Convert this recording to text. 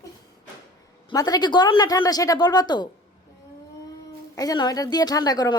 মাথাটা কি গরম না ঠান্ডা সেটা বলবা তো। এই জন্য এটা দিয়ে ঠান্ডা করো।